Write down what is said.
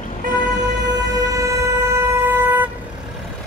(no speech)